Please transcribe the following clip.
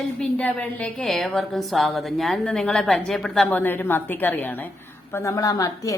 ബിൻഡാ വേൾഡിലേക്ക് ഏവർക്കും സ്വാഗതം. ഞാനിന്ന് നിങ്ങളെ പരിചയപ്പെടുത്താൻ പോകുന്ന ഒരു മത്തിക്കറിയാണ്. അപ്പം നമ്മൾ ആ മത്തി